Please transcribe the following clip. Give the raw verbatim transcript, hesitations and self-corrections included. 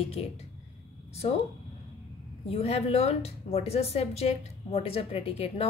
So you have learned what is a subject, what is a predicate. Now